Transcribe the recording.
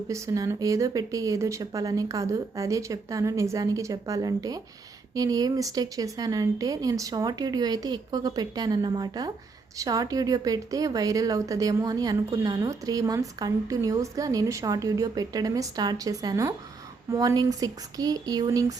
చూపిస్తున్నాను. ఏదో పెట్టి ఏదో చెప్పాలని కాదు, అదే చెప్తాను. నిజానికి చెప్పాలంటే నేను ఏ మిస్టేక్ చేశానంటే, నేను షార్ట్ వీడియో అయితే ఎక్కువగా పెట్టానన్నమాట. షార్ట్ వీడియో పెడితే వైరల్ అవుతుందేమో అని అనుకున్నాను. 3 మంత్స్ కంటిన్యూస్గా నేను షార్ట్ వీడియో పెట్టడమే స్టార్ట్ చేశాను. మార్నింగ్ 6కి ఈవినింగ్.